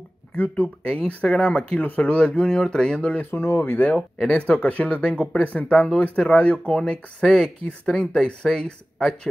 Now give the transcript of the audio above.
YouTube e Instagram. Aquí los saluda el Junior trayéndoles un nuevo video. En esta ocasión les vengo presentando este radio Conex CX36H.